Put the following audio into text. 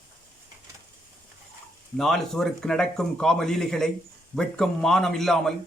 நாலு சுவருக்கு நடக்கும் காமலீலைகளை வெட்கம் மானம் இல்லாமல்.